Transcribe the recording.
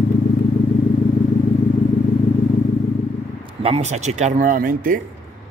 Vamos a checar nuevamente.